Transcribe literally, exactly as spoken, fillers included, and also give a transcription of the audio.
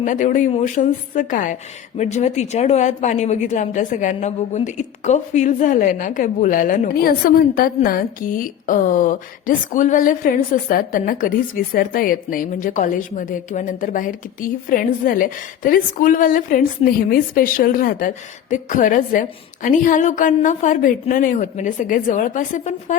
तेवढं इमोशन्सचं काय, बट जेव्हा तिच्या डोळ्यात पाणी बघितलं आमच्या सगळ्यांना बघून, ते इतकं फील झालंय ना, काय बोलायला नको. आणि असं म्हणतात ना की अं, जे स्कूलवाले फ्रेंड्स असतात त्यांना कधीच विसरता येत नाही. म्हणजे कॉलेजमध्ये किंवा नंतर बाहेर कितीही फ्रेंड्स झाले तरी स्कूलवाले फ्रेंड्स नेहमी स्पेशल राहतात, ते खरंच आहे. आणि ह्या लोकांना फार भेटणं नाही होत, म्हणजे सगळे जवळपास आहे पण फार.